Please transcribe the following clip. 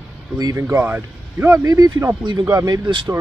Believe in God. You know what? Maybe if you don't believe in God, maybe this story